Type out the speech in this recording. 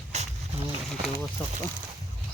Oh, dito wasak ah.